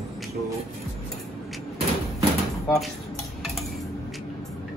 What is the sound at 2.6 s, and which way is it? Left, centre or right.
Speech, centre.